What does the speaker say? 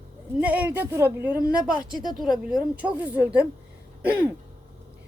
Ne evde durabiliyorum ne bahçede durabiliyorum. Çok üzüldüm.